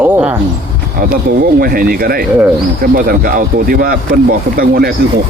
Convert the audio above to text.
เอาตัววงไว้ให้นี่ก็ได้ เออ คันบ่ซั่นก็เอาตัวที่ว่าเพิ่นบอกตั้งแต่งวดแรกคือ